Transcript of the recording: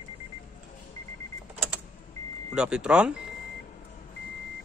Udah Pitron.